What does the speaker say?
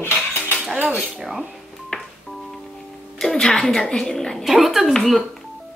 잘라볼게요. 좀 잘 안 잘리는 거 아니야? 잘못하면 무너.